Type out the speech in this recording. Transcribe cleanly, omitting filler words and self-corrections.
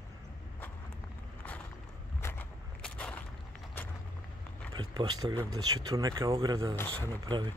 Pretpostavljam da će tu neka ograda da se napravi.